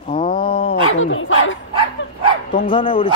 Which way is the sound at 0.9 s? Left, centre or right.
Left.